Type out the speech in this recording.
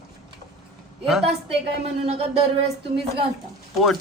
येत असते काय म्हणू नका, दरवेळेस तुम्हीच घालता. पोट.